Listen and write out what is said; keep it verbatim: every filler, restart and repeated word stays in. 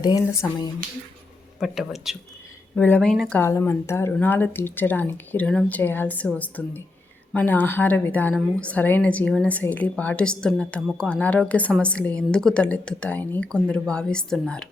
పదేండ్ల సమయం పట్టవచ్చు. విలువైన కాలమంతా రుణాలు తీర్చడానికి రుణం చేయాల్సి వస్తుంది. మన ఆహార విధానము, సరైన జీవనశైలి పాటిస్తున్న తమకు అనారోగ్య సమస్యలు ఎందుకు తలెత్తుతాయని కొందరు భావిస్తున్నారు.